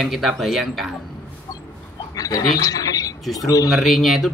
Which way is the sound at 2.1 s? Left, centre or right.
Left.